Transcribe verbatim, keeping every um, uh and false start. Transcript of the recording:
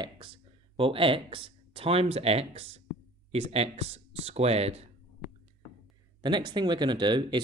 X. Well, x times x is x squared. The next thing we're going to do is